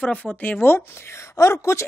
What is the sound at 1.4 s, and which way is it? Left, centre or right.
Speech, left.